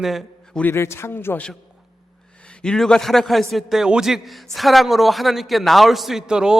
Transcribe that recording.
우리를 창조하셨고 인류가 타락하였을 때 오직 사랑으로 하나님께 나올 수 있도록.